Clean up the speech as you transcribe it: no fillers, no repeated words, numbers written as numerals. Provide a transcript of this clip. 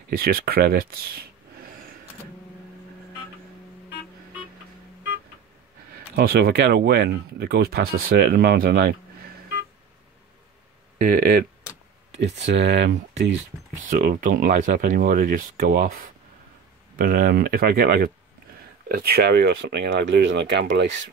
It's just credits. Also, if I get a win, it goes past a certain amount, and these sort of don't light up anymore. They just go off. But if I get like a cherry or something and I lose and I gamble, they